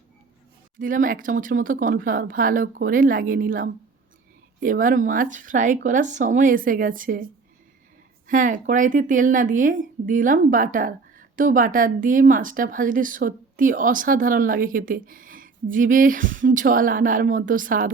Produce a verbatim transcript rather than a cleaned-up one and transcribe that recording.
দিলাম এক চামচের মতো কর্নফ্লাওয়ার, ভালো করে লাগিয়ে নিলাম। এবার মাছ ফ্রাই করার সময় এসে গেছে। হ্যাঁ, কড়াইতে তেল না দিয়ে দিলাম বাটার। তো বাটার দিয়ে মাছটা ভাজলে সত্যি অসাধারণ লাগে খেতে, জিভে জল আনার মতো স্বাদ।